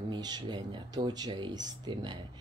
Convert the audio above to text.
Mišljenja, tuđe istine.